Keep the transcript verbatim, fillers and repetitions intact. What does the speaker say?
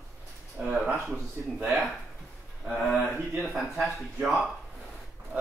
Uh, Rasmus is sitting there. Uh, he did a fantastic job.